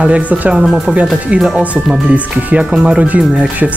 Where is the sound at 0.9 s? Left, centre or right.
Right.